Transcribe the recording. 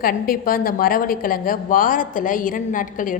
கண்டிப்பாக இந்த மரவள்ளி கிழங்கை வாரத்தில் 2 நாட்கள்.